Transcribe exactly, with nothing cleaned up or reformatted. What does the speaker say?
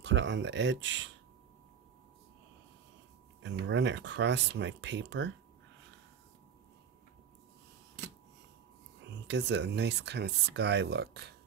Put it on the edge and run it across my paper. It gives it a nice kind of sky look.